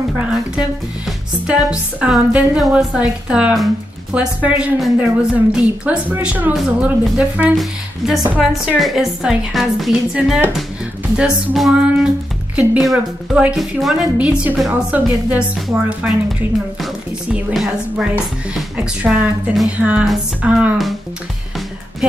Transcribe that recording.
Proactiv Steps. Then there was like the Plus version and there was MD. Plus version was a little bit different. This cleanser is like has beads in it. This one could be like if you wanted beads, you could also get this for refining treatment from PC. It has rice extract and it has